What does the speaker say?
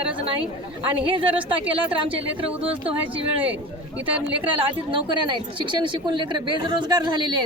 गरज नाही. आणि हे जर रस्ता केला तर आमचे लेकरं उद्ध्वस्त व्हायची वेळ आहे. इथं लेकराला आधीच नोकऱ्या नाहीत, शिक्षण शिकून लेकरं बेरोजगार झालेले आहेत.